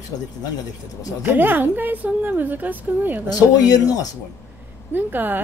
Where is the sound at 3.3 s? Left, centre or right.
Left.